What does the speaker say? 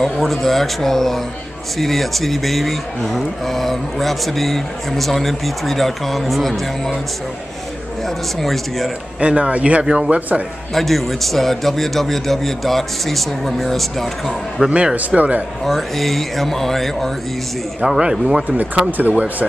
Order the actual CD at CD Baby, Rhapsody, Amazon MP3.com if you like downloads. So, yeah, there's some ways to get it. And you have your own website? I do. It's www.cecilramirez.com. Ramirez, spell that. Ramirez. All right. We want them to come to the website.